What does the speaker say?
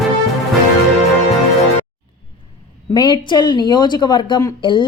మేడ్చల్ నియోజకవర్గం.